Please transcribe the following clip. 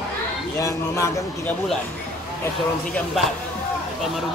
Yang memagang 3 bulan, eselon 3 4, supaya.